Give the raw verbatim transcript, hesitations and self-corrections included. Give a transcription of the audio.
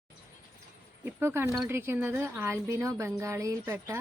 ഇപ്പോൾ കണ്ടുകൊണ്ടിരിക്കുന്നത് ആൽബിനോ ബംഗാളിയിൽപ്പെട്ട.